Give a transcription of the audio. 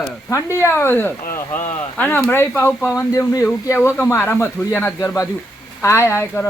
ઠંડી આવે છે. અને હમણાં પાહુ પવનદેવ નું એવું કેવું કે મારા મથુરિયાના જ ઘર બાજુ આય આય કરો.